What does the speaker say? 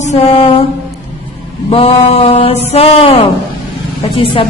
સ, બ, સ. પછી.